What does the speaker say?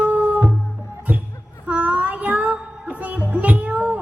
ขอยก10 นิ้ว